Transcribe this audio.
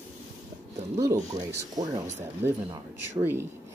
The little gray squirrels that live in our tree.